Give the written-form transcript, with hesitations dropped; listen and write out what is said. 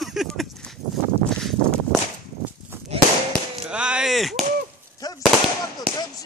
აი! თემში.